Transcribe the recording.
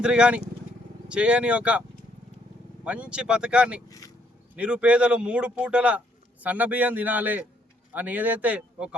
కానీ చేయని ఒక మంచి పథకాన్ని నిరుపేదలు 3 పూటల సన్నబియ్యం తినాలే అని ఏదైతే ఒక